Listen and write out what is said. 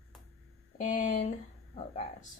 And oh gosh.